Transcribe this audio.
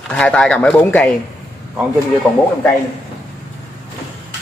Hai tay cầm mới 4 cây, còn trên kia còn 4 5 cây nữa.